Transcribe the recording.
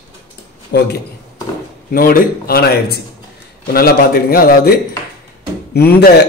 Okay, node on ஆயிருச்சு. இப்போ நல்லா பார்த்துக்கோங்க. அதாவது இந்த